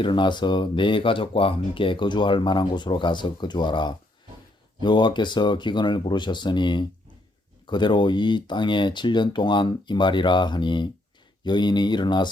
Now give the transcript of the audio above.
일어나서 네 가족과 함께 거주할 만한 곳으로 가서 거주하라. 여호와께서 기근을 부르셨으니 그대로 이 땅에 7년 동안 임하리라 하니 여인이 일어나서.